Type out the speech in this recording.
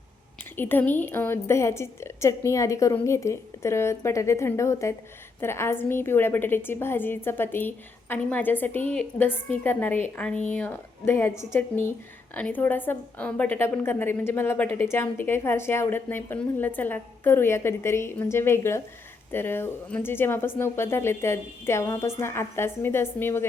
इथं मी दह्याची चटणी आधी करून घेते. तर बटाटे थंड होत आहेत. तर आज मी पिवळ्या बटाट्याची भाजी, चपाती आणि माझ्यासाठी दसमी करणार आहे आणि दह्याची चटणी आणि थोडासा बटाटा पण करणार आहे. म्हणजे मला बटाट्याची आमटी काही फारशी आवडत नाही, पण म्हणलं चला करूया कधीतरी, म्हणजे वेगळं. तर म्हणजे जेव्हापासून उपवास धरले तेव्हापासून आत्ताच मी दसमी वगैरे.